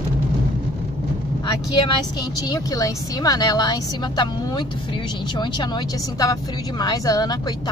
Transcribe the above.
Aqui é mais quentinho que lá em cima, né? Lá em cima tá muito frio, gente. Ontem à noite, assim, tava frio demais. A Ana, coitada.